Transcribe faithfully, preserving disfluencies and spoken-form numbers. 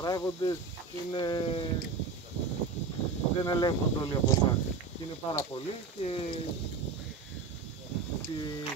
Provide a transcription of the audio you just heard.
Παράγοντες είναι... δεν ελέγχονται όλοι από εμάς. Είναι πάρα πολλοί και στη